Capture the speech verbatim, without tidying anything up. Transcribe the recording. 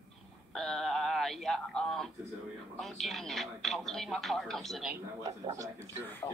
Uh, yeah, um, I'm getting there. Hopefully my car comes today. That wasn't a second serve.